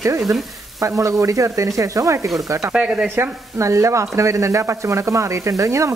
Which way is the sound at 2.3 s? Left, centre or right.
Right.